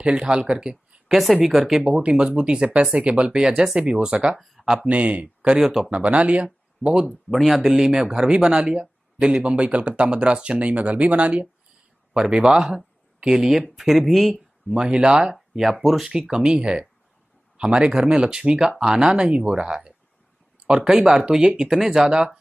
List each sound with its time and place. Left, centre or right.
0.0 s speech: centre
1.1 s speech: centre
1.9 s speech: centre
4.4 s speech: centre
4.8 s speech: right
5.6 s speech: centre
5.9 s speech: right
7.1 s speech: centre
7.6 s speech: centre; by 11.4 s right
12.1 s speech: centre
14.7 s speech: centre
15.3 s speech: centre
16.1 s speech: centre